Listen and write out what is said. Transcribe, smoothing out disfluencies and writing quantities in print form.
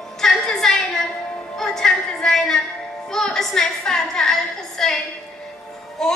Tante Zainab, oh Tante Zainab, wo ist mein Vater Al-Hussein?